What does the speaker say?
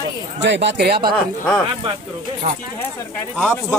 जय बात करिए, आप बात करिए। हाँ। आप बात करोगे। हाँ। आप।